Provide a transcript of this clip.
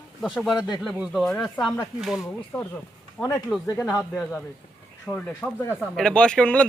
দর্শক ভাইরা দেখলে বুঝতে পারবে। আচ্ছা, আমরা কি বলবো বুঝতে পারছো, অনেক লুজ, যেখানে হাত দেওয়া যাবে শরীরে সব জায়গায় চামড়া। এটা বয়স কেমন বলেন?